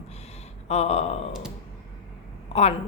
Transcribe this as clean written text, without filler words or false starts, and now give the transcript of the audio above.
อ่อน